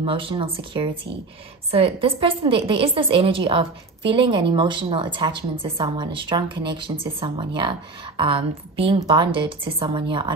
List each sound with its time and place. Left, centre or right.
0.0 s a woman's voice: right